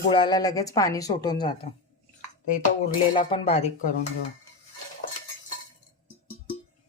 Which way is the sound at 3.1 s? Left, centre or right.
Centre.